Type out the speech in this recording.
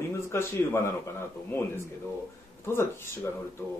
り難しい馬なのかなと思うんですけど、戸崎騎手が乗ると。